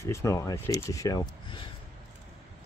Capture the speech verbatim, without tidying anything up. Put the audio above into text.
It's not actually, it's a shell.